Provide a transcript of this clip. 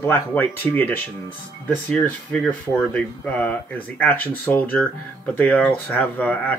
Black and white TV editions. This year's figure for the is the Action Soldier, but they also have